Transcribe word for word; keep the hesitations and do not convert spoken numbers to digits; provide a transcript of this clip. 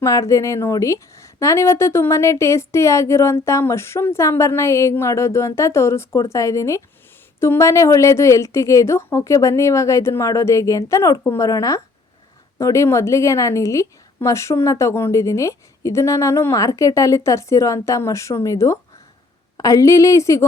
ಮಾಡ್ದೇನೆ ನೋಡಿ. ನಾನಿವತ್ತು ತುಂಬಾ ಟೇಸ್ಟಿಯಾಗಿರುವಂಥ ಮಶ್ರೂಮ್ ಸಾಂಬಾರನ್ನ ಹೇಗೆ ಮಾಡೋದು ಅಂತ ತೋರಿಸ್ಕೊಡ್ತಾ ಇದ್ದೀನಿ. ತುಂಬಾ ಒಳ್ಳೆಯದು ಹೆಲ್ತಿಗೆ ಇದು. ಓಕೆ, ಬನ್ನಿ ಇವಾಗ ಇದನ್ನು ಮಾಡೋದು ಹೇಗೆ ಅಂತ ನೋಡ್ಕೊಂಬರೋಣ. ನೋಡಿ, ಮೊದಲಿಗೆ ನಾನಿಲ್ಲಿ ಮಶ್ರೂಮ್ನ ತೊಗೊಂಡಿದ್ದೀನಿ. ಇದನ್ನು ನಾನು ಮಾರ್ಕೆಟಲ್ಲಿ ತರಿಸಿರೋ ಅಂಥ ಮಶ್ರೂಮ್ ಇದು. ಹಳ್ಳೀಲಿ ಸಿಗೋ.